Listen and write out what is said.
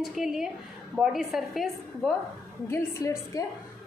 के लिए body surface व गिल स्लिट्स के।